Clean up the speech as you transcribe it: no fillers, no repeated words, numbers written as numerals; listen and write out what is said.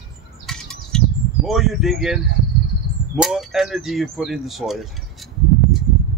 More you dig in, more energy you put in the soil.